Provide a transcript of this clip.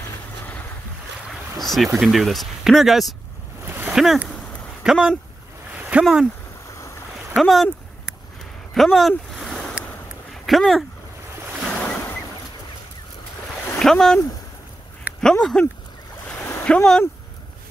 See if we can do this. Come here, guys. Come here. Come on. Come on. Come on. Come on. Come here. Come on. Come on. Come on.